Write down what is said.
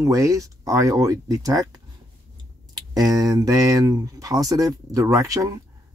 Ways, IO detect, and then positive direction.